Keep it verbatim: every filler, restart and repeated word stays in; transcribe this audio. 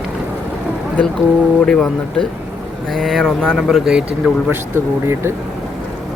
ഇതിൽ കൂടി വന്നിട്ട് നേരെ ഒന്നാം നമ്പർ ഗേറ്റിന്റെ ഉൾവശത്ത് കൂടിയിട്ട്.